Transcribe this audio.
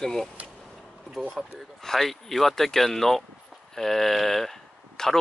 でも防波堤が。はい、岩手県の、太郎。